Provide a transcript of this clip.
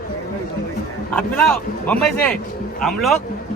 हाथ मिलाओ. बम्बई से हम लोग.